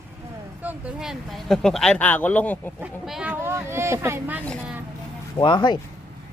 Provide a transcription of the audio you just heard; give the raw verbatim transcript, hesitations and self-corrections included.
ส่งตัวแทนไปนะ ไอ้ถ่าก็ลง ไปเอาเอ้ยไข่มันนะ ว้าย